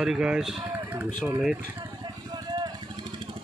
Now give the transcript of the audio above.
Sorry guys, I'm so late.